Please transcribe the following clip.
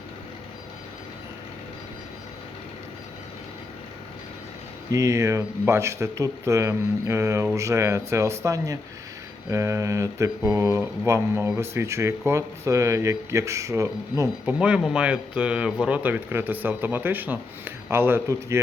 І бачите, тут вже це останнє. Типу, вам висвічує код, якщо, ну, по-моєму, мають ворота відкритися автоматично, але тут є.